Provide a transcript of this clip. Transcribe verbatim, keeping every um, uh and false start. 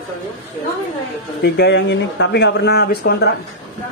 Tiga yang ini, tapi nggak pernah habis kontrak.